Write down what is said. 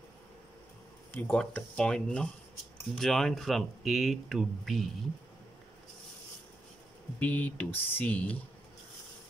You got the point now? Join from A to B, B to C.